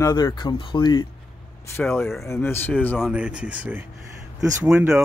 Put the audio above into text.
Another complete failure, and this is on ATC. This window.